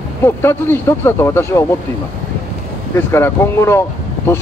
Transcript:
もう2つに1つだと私は思っています。ですから今後の都